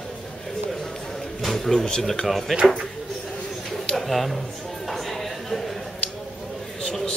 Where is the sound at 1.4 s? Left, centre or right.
Centre.